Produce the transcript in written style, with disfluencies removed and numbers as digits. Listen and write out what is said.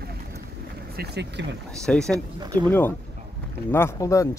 82 million. 82 million. Naqd pulda.